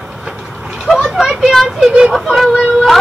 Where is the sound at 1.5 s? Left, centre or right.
Centre.